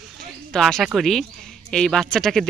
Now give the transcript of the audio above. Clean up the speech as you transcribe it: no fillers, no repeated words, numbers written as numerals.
তো আশা করি এই বাচ্চাটাকে।